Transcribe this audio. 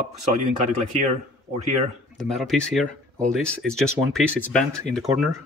So I didn't cut it like here or here, the metal piece here, all this. It's just one piece, it's bent in the corner.